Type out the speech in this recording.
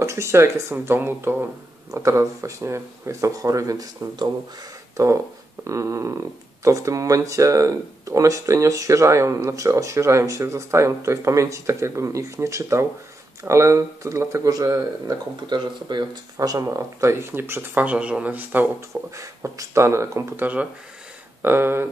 Oczywiście jak jestem w domu, to, a teraz właśnie jestem chory, więc jestem w domu, to w tym momencie one się tutaj nie odświeżają, znaczy odświeżają się, zostają tutaj w pamięci, tak jakbym ich nie czytał, ale to dlatego, że na komputerze sobie je odtwarzam, a tutaj ich nie przetwarza, że one zostały odczytane na komputerze.